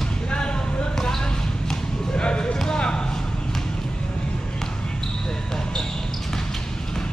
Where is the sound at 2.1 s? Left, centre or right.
Left.